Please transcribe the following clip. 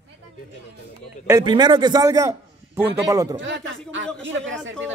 El primero que salga, punto para el otro. Aquí le hubiera servido.